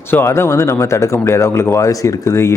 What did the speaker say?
So அதை வந்து நம்ம தடுக்க முடியாது. அவங்களுக்கு வாரிசு இருக்குது.